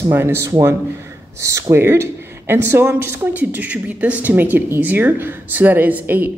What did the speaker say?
Minus 1 squared. And so I'm just going to distribute this to make it easier. So that is